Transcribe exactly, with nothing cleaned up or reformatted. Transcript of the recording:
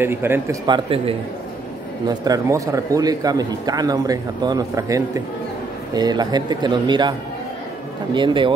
De diferentes partes de nuestra hermosa República Mexicana, hombre, a toda nuestra gente, eh, la gente que nos mira también de